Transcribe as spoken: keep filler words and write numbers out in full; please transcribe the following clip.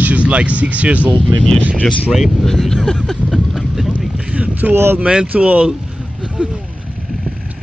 She's like six years old. Maybe you should just rape her, you know? Too old, man, too old.